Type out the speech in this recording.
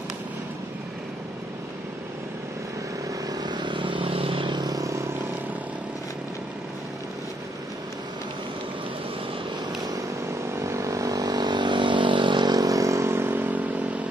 (no speech)